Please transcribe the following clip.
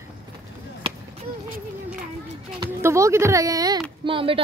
तो वो किधर रह गए हैं माँ बेटा?